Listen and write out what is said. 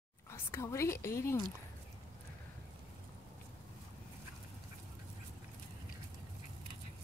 Oscar, what are you eating?